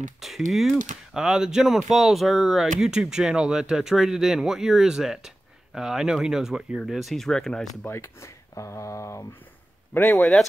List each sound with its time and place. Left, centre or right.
0.2 s speech: centre
1.2 s speech: centre
7.8 s speech: left
10.1 s speech: centre